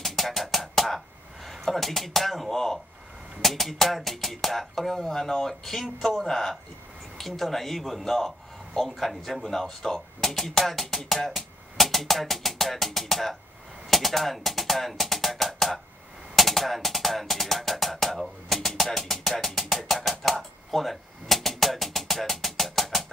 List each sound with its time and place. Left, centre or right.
0.0 s music: centre
3.4 s speech: centre
13.8 s music: centre